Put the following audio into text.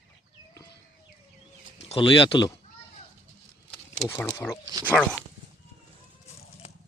কলইয়া তোলো। ও ফাড়ো ফাড়ো ফাড়ো।